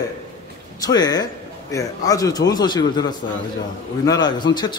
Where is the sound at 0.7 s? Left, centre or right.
Centre.